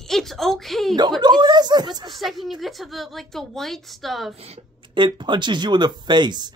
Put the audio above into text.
It's okay. No, no, it isn't. But the second you get to the white stuff, it punches you in the face.